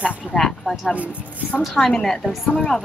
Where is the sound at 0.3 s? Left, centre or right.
Centre.